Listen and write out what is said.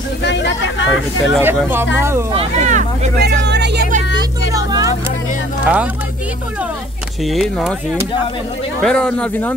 Imagínate más. Pero ahora llevo el título, ¿va? ¿Ah? Llevo el título. Sí, no, sí. Pero no, al final.